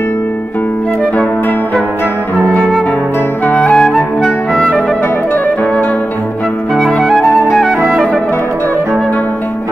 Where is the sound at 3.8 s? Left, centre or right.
Centre.